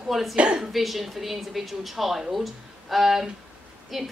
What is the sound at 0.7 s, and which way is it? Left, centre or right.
A woman's voice, centre.